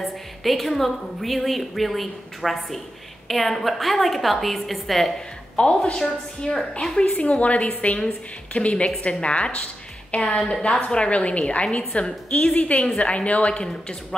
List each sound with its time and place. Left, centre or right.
0.0 s a woman's voice: centre
5.6 s a woman's voice: left
12.5 s a woman's voice: left
12.8 s a woman's voice: left